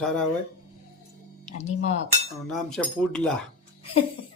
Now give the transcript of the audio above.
સારા હોય. આ નિમક. આનું નામ છે પુડલા.